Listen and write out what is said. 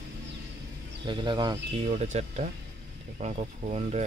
ଦେଖିଲା କ'ଣ କି ଗୋଟେ ଚାରିଟା ଆପଣଙ୍କ ଫୋନ୍ରେ।